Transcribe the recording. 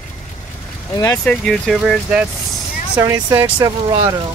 And that's it, YouTubers. That's 76 Silverado.